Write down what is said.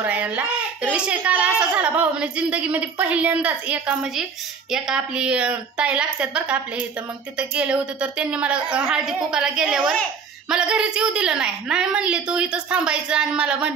यांना. तर विषय काल असा झाला भाऊ, म्हणजे जिंदगीमध्ये पहिल्यांदाच एका म्हणजे एका आपली ताई लागतात बरं का आपल्या इथं, मग तिथं गेले होते तर त्यांनी मला हळदी कुकाला गेल्यावर मला घरीच येऊ दिलं नाही. नाही म्हणले तू इथंच थांबायचं आणि मला.